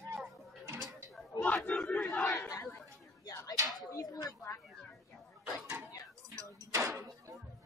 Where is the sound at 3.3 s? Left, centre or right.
Left.